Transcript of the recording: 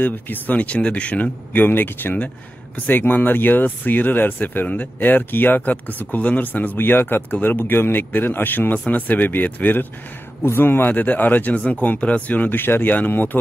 Bir piston içinde düşünün, gömlek içinde. Bu segmanlar yağı sıyırır her seferinde. Eğer ki yağ katkısı kullanırsanız bu yağ katkıları bu gömleklerin aşınmasına sebebiyet verir. Uzun vadede aracınızın kompresyonu düşer, yani motor